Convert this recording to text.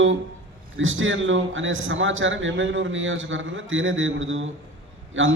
క్రిస్టియన్లు అనే సమాచారం ఎమ్మిగనూరు నియోజకవర్గంలో తేనే దేయకూడదు.